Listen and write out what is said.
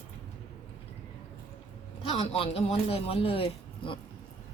ถ้าอ่อนๆก็ม้วนเลยม้วนเลย